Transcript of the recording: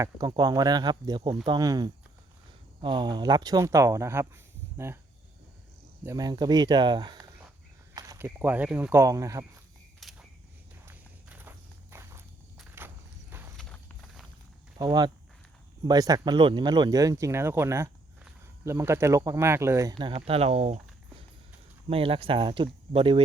กกองๆไว้แล้วนะครับ เดี๋ยวผมต้อง รับช่วงต่อนะครับนะ เดี๋ยวแมงกะบี้จะ เก็บกวาดให้เป็นกองๆนะครับ เพราะว่า ใบสักมันหล่นนี่มันหล่นเยอะจริงๆนะทุกคนนะ แล้วมันก็จะรกมากๆเลยนะครับ ถ้าเรา ไม่รักษาจุดบริเว